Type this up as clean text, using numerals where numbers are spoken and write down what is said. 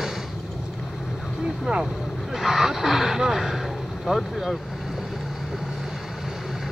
See his mouth. Open his mouth. Totally open.